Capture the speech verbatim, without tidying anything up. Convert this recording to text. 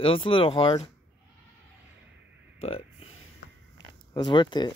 It was a little hard, but it was worth it.